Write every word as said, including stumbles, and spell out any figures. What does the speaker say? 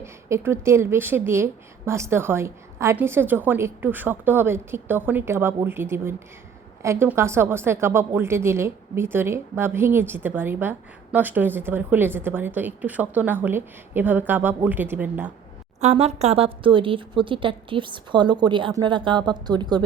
একটু তেল বেশি দিয়ে ভাজতে হয়। আর নিচে যখন একটু শক্ত হবে ঠিক তখনই কাবাব উল্টে দিবেন। একদম কাঁচা অবস্থায় কাবাব উল্টে দিলে ভিতরে বা ভেঙে যেতে পারে বা নষ্ট হয়ে যেতে পারে, খুলে যেতে পারে। তো একটু শক্ত না হলে এভাবে কাবাব উল্টে দিবেন না। আমার কাবাব তৈরির প্রতিটা টিপস ফলো করে আপনারা কাবাব তৈরি করবেন।